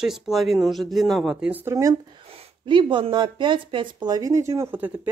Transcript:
6,5 уже длинноватый инструмент. Либо на 5-5,5 дюймов, вот это